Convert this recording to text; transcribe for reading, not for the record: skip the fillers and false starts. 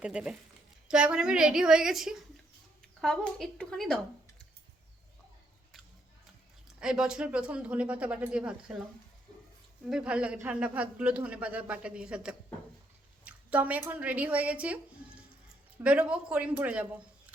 দেবে। তো এখন আমি রেডি হয়ে গেছি, খাবো একটুখানি দাও। এই বছরের প্রথম ধনে পাতা বাটা দিয়ে ভাত খেলাম, বেশ ভালো লাগে ঠান্ডা ভাতগুলো ধনে পাতা বাটা দিয়ে খেতে। তো আমি এখন রেডি হয়ে গেছি, বেরোবো, করিমপুরে যাব।